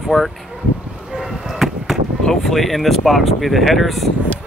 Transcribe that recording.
Work. Hopefully in this box will be the headers.